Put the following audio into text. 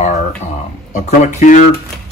Our acrylic here.